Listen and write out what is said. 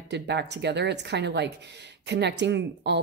Back together. It's kind of like connecting all